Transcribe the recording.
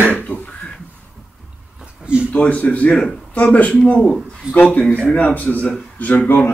е тук. И той се взира. Той беше много готин, извинявам се за жаргона.